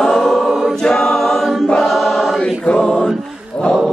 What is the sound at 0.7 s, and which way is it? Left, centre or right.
Choir, centre.